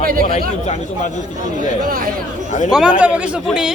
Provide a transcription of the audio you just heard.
কিন্তু আমি তো মাছ কিনি। কমান যাবো কিছু পুটি।